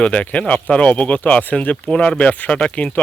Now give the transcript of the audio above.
দেখেন, আপনারা অবগত আছেন যে পোনার ব্যবসাটা কিন্তু